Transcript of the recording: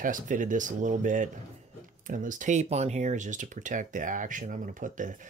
Test fitted this a little bit, and this tape on here is just to protect the action. I'm going to put the